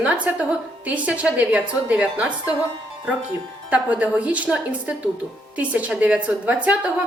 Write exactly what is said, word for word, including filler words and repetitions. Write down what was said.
Тисяча дев'ятсот дев'ятнадцятого років та педагогічного інституту тисяча дев'ятсот двадцятого.